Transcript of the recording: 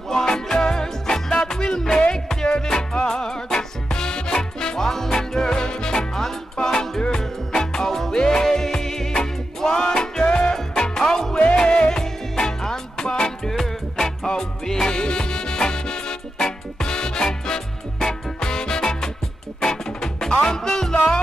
Wonders that will make their little hearts wonder and ponder away, wonder away and ponder away. On the